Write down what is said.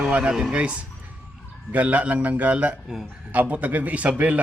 Natin, guys. Gala lang ng gala. Abot na kami Isabela.